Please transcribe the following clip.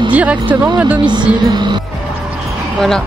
Directement à domicile. Voilà.